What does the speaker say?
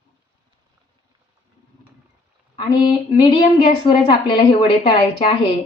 आणि मीडियम गॅसवरच आपल्याला हे वडे तळायचे आहे.